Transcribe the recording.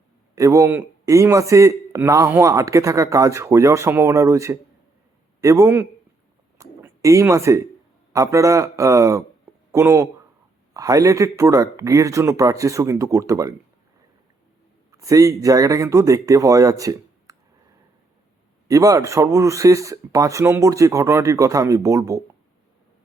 এবং এই মাসে না হওয়া আটকে থাকা কাজ হয়ে যাওয়ার সম্ভাবনা রয়েছে। এবং এই মাসে আপনারা কোনো হাইলাইটেড প্রোডাক্ট গৃহের জন্য পারচেসও কিন্তু করতে পারেন, সেই জায়গাটা কিন্তু দেখতে পাওয়া যাচ্ছে। এবার সর্বশেষ 5 নম্বর যে ঘটনাটির কথা আমি বলবো।